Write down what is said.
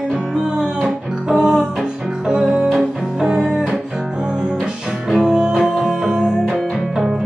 Encore crever un cheval.